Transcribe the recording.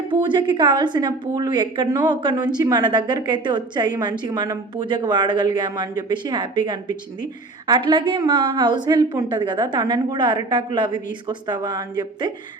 పూజకి కావాల్సిన పూలు ఎక్కడనో ఒక నుంచి మన దగ్గరకైతే వచ్చాయి. మంచిగా మనం పూజకు వాడగలిగాము అని చెప్పేసి హ్యాపీగా అనిపించింది. అట్లాగే మా హౌస్ హెల్ప్ ఉంటుంది కదా, తనని కూడా అరిటాకులు అవి తీసుకొస్తావా అని చెప్తే.